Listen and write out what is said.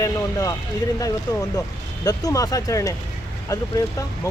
ಅನ್ನೋ ಒಂದು ಇದರಿಂದ ಇವತ್ತು ಒಂದು ದತ್ತು ಮಾಸಾಚರಣೆ ಅದ್ರ ಪ್ರಯುಕ್ತ.